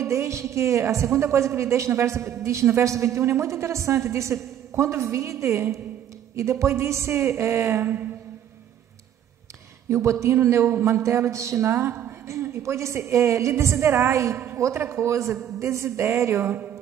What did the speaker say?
Deixe que a segunda coisa que ele deixa no verso, diz no verso 21 é muito interessante. Disse, quando vide, e depois disse, e o botino nel mantello de Shinar, e depois disse, lhe desiderai, outra coisa, desidério.